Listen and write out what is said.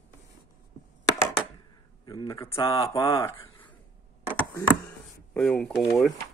Jönnek a cápák. Nagyon komoly.